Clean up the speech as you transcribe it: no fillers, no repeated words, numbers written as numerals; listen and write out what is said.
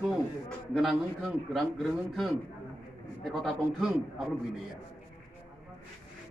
Gwnang wngthung, kwrwng wngthung, ekota tongthung, abono bui naiya.